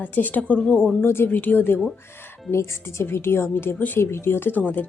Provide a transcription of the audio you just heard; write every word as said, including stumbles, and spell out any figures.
চেষ্টা করব অন্য যে ভিডিও দেব, নেক্সট যে ভিডিও আমি দেবো সেই ভিডিওতে তোমাদের।